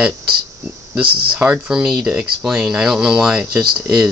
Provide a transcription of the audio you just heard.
This is hard for me to explain. I don't know why, it just is.